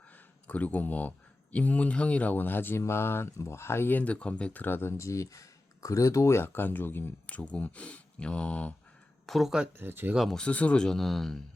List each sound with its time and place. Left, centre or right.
0.4 s speech: left
4.6 s speech: left
7.3 s speech: centre
9.2 s speech: centre
9.7 s speech: right
10.2 s speech: centre